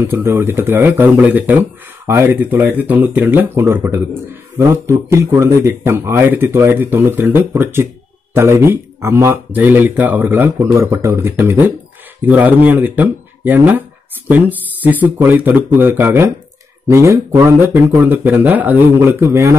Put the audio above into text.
சொல்ற ஒரு திட்டத்துக்காக கரும்புலை திட்டம் 1992 கொண்டு வரப்பட்டது. அப்புறம் தொட்டில் குழந்தை திட்டம் 1992 புரட்சி தலைவி அம்மா ஜெயலலிதா அவர்களால் கொண்டு வரப்பட்ட ஒரு திட்டம் இது. இது ஒரு அருமையான திட்டம். ஏன்னா பெண் சிசு கொலை தடுப்பதற்காக நீங்கள் பெண் குழந்தை பிறந்தா அது உங்களுக்கு வேணாம்.